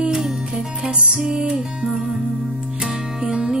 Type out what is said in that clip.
Kekasihmu ini.